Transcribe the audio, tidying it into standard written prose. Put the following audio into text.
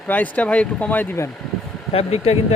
প্রাইসটা ভাই একটু কমায় দিবেন, ফ্যাব্রিকটা কিন্তু।